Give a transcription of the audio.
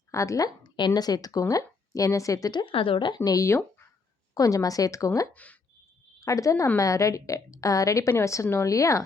அதில் எண்ணெய் சேர்த்துக்கோங்க. எண்ணெய் சேர்த்துட்டு அதோட நெய்யும் கொஞ்சமாக சேர்த்துக்கோங்க. அடுத்து நம்ம ரெடி பண்ணி வச்சுருந்தோம் இல்லையா?